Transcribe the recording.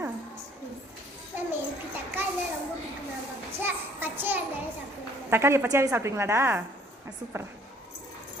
Ma'am, எனக்கு தக்காளினா ரொம்ப பிடிக்கும் மேம். பச்சையாக இருந்தாலே சாப்பிடுவேன். தக்காளியை பச்சையாகவே சாப்பிட்றீங்களாடா? சூப்பர்.